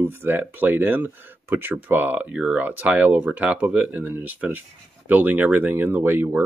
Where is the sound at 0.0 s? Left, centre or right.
Right.